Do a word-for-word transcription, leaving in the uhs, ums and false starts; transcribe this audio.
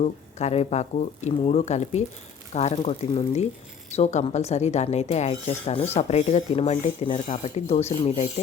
కరివేపాకు ఈ మూడు కలిపి కారం కొట్టింది ఉంది. సో కంపల్సరీ దాన్ని అయితే యాడ్ చేస్తాను. సపరేట్గా తినమంటే తినరు కాబట్టి దోశల మీద అయితే.